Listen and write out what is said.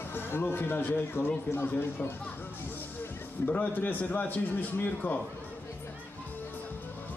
Lukina Željko, Lukina Željko. Broj 32 Čižmić Mirko.